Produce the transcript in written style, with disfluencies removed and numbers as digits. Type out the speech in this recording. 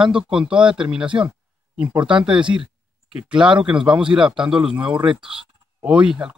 Con toda determinación. Importante decir que claro que nos vamos a ir adaptando a los nuevos retos. Hoy, al